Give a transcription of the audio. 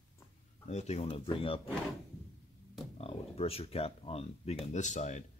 Another thing I want to bring up with the pressure cap on being on this side.